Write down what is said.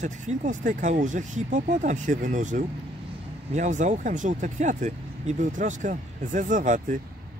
Przed chwilką z tej kałuży hipopotam się wynurzył. Miał za uchem żółte kwiaty i był troszkę zezowaty.